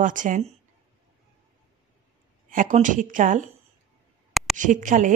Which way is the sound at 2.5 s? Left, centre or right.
Right.